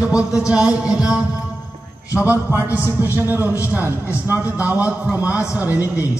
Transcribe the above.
বলতে চাই, এটা সবার পার্টিসিপেশনের অনুষ্ঠান। It's not a দাওয়াত from us or anything.